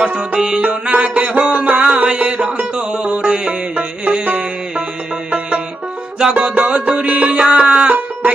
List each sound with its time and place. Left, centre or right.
0.0 s music: right
0.3 s music: centre
0.6 s music: right
6.3 s music: right